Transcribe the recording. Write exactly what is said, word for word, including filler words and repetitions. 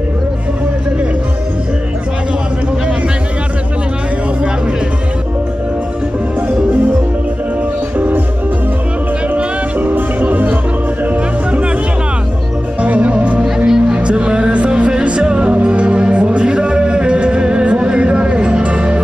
Er is een feestje voor iedereen. Voor iedereen.